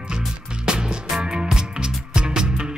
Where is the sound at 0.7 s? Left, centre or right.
Centre.